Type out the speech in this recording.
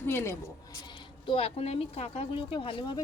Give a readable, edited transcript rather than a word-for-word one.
ধুয়ে নেব। তো এখন আমি কাঁকড়াগুলোকে ভালোভাবে